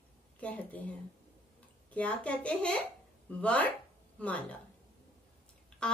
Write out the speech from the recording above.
कहते हैं। क्या कहते हैं? वर्णमाला।